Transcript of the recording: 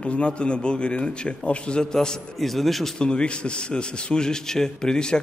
Позната на българина, че общо взето аз изведнъж установих с ужас, че преди всяка